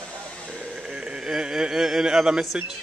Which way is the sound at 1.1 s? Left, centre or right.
Centre.